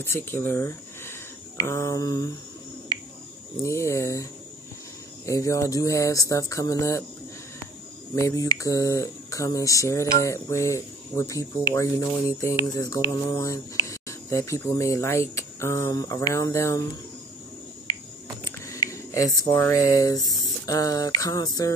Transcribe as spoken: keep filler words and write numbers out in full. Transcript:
Particular. Um, yeah. If y'all do have stuff coming up, maybe you could come and share that with, with people, or you know any things that's going on that people may like, um, around them. As far as, uh, concerts.